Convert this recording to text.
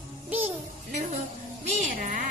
Pink. No, merah.